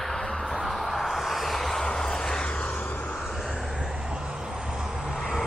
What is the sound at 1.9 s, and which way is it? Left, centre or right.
Vehicle, centre.